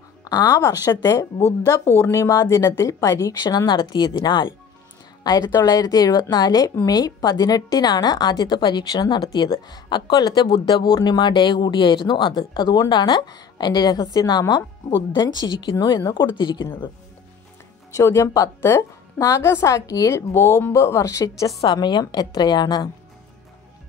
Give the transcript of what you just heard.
ആ വർഷത്തെ ബുദ്ധപൂർണിമാ ദിനത്തിൽ പരീക്ഷണം നടത്തിയതിനാൽ. 1974 മെയ് 18-നാണ് ആദ്യത്തെ പരീക്ഷണം നടത്തിയത്. അക്കൊല്ലത്തെ ബുദ്ധപൂർണിമ ഡേ കൂടിയായിരുന്നു അത്. അതുകൊണ്ടാണ് അതിന്റെ രഹസ്യനാമം ബുദ്ധൻ ചിരിക്കുന്നു എന്ന് കൊടുത്തിരിക്കുന്നത്. ചോദ്യം 10. നാഗസാക്കിയിൽ ബോംബ് വർഷിച്ച സമയം എത്രയാണ്?